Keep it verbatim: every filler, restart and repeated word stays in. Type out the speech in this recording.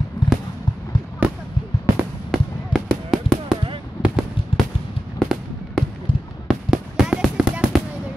That's all right. Yeah, this is definitely the